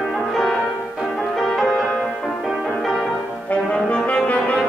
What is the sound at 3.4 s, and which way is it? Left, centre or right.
Brass instrument, left.